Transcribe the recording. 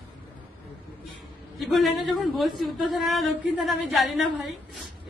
Triple নাইনে যখন বলছি উত্তর থানা না দক্ষিণ থানা আমি জানি না ভাই।